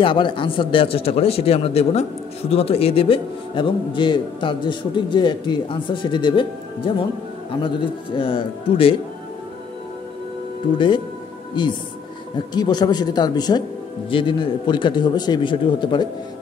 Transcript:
আবার আনসার দেওয়ার চেষ্টা করে, সেটি আমরা দেব না, শুধুমাত্র এ দেবে এবং যে তার যে সঠিক যে একটি আনসার সেটি দেবে। যেমন আমরা যদি today is কি বসাবে সেটি তার বিষয়, যেদিন পরীক্ষাটি হবে সেই বিষয়টি হতে পারে।